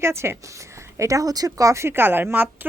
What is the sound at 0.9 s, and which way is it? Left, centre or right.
Speech, right.